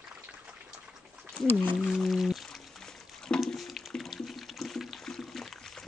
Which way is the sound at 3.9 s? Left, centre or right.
Centre.